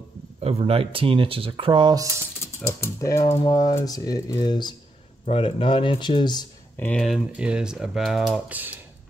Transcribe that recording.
Over 19 inches across, up and down wise, it is right at 9 inches and is about